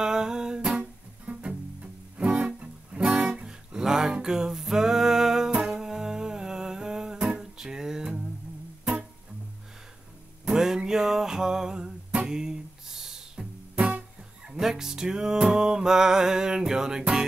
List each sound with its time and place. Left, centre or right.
0.0 s music: centre
5.6 s humming: centre
10.4 s music: centre